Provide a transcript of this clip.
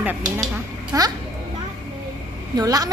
แบบนี้นะคะ ฮะ เดี๋ยวละ.